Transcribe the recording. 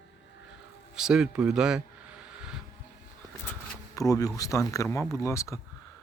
Все відповідає пробігу. Стан керма, будь ласка.